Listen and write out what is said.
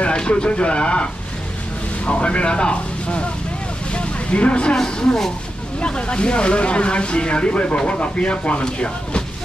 来，手伸出来啊！好，还没拿到。你要吓死我！你有落剩番钱啊？你买无？我共边仔搬两条。